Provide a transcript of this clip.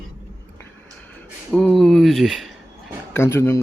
ওই যে কাঞ্চনজঙ্ঘা।